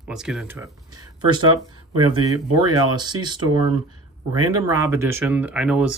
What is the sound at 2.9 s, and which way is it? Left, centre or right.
Speech, centre.